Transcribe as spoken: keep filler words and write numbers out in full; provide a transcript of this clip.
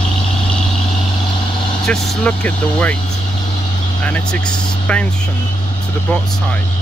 Just look at the weight and its expansion to the both side.